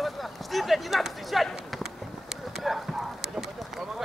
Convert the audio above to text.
Жди, блядь, не надо встречать!